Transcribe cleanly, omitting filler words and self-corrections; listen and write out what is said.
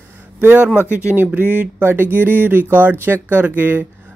Pure मक्खी चीनी breed, pedigree record check करके।